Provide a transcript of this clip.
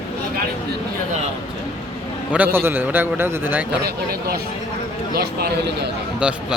গাড়িতে নিয়ে যাওয়া হচ্ছে। ওটা কত? ওটাও যদি নাই কারো। ওটা 10 পার হলে দেওয়া যাবে। 10 প্লাস।